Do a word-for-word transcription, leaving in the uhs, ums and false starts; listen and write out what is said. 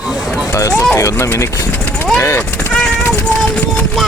Ayasofya yoluna minik. Evet.